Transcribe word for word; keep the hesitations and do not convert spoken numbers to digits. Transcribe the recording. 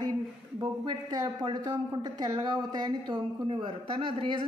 బొగ్గు పెట్టి పళ్ళు తోముకుంటే తెల్లగా అవుతాయని తోముకునేవారు. కానీ అది రీజన్.